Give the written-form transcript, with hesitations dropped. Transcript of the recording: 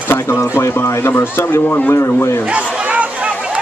Tackle on the play by number 71, Larry Williams.